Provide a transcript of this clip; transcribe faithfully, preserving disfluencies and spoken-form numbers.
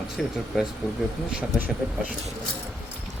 আছে। এটার প্রাইস পড়বে আপনার সাতাশ হাজার পাঁচশো টাকা।